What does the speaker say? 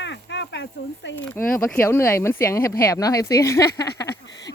9804 เออปลาเขียวเหนื่อยเหมือนเสียงแหบๆเนาะ FC.